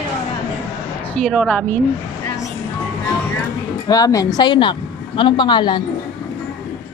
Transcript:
Shiro Ramen? Ramen. Ramen. Sa'yo, nak. Anong pangalan?